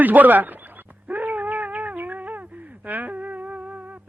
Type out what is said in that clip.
போடுவேன்.